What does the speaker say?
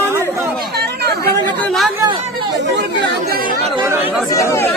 கட்டணம் கட்டுறது நாங்க. ஊருக்கு 5000.